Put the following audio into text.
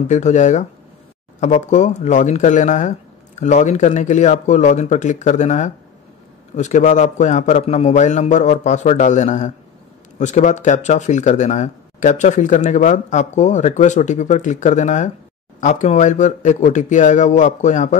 Complete हो जाएगा। अब आपको लॉगिन कर लेना है। लॉगिन करने के लिए आपको लॉगिन पर क्लिक कर देना है। उसके बाद आपको यहाँ पर अपना मोबाइल नंबर और पासवर्ड डाल देना है। उसके बाद कैप्चा फिल कर देना है। कैप्चा फिल करने के बाद आपको रिक्वेस्ट OTP पर क्लिक कर देना है। आपके मोबाइल पर एक OTP आएगा, वो आपको यहाँ पर।